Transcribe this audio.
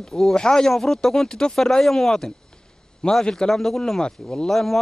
وحاجه مفروض تكون تتوفر لأي مواطن، ما في الكلام ده كله ما في والله.